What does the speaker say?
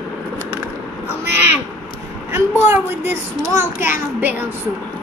Oh man, I'm bored with this small can of bacon soup.